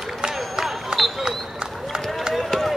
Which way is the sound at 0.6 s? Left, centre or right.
Centre.